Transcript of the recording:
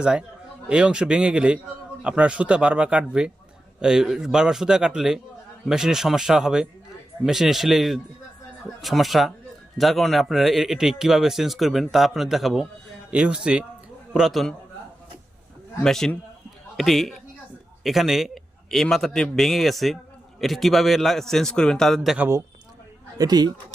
যায়। এই অংশ ভেঙে গেলে আপনার সুতা বারবার কাটবে, এই বারবার সুতা কাটলে মেশিনের সমস্যা হবে, মেশিনের সেলাইয়ের সমস্যা, যার কারণে আপনারা এটি কীভাবে চেঞ্জ করবেন তা আপনাদের দেখাবো। এই হচ্ছে পুরাতন মেশিন, এটি এখানে এই মাথাটি ভেঙে গেছে, এটি কীভাবে চেঞ্জ করবেন তা দেখাবো। এটি।